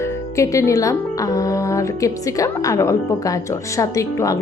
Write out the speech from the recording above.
কেটে নিলাম, আর ক্যাপসিকাম আর অল্প গাজর, সাথে একটু আলু।